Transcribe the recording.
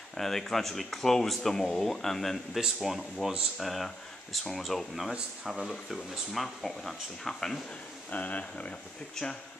They gradually closed them all, and then this one was open. Now let's have a look through on this map what would actually happen. There we have the picture.